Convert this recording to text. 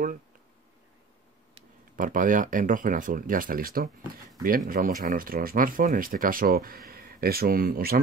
Parpadea en rojo y en azul. Ya está listo. Bien, nos vamos a nuestro smartphone. En este caso es un Samsung.